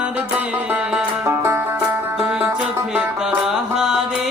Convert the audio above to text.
দে, দুই চোখে তারা হারে।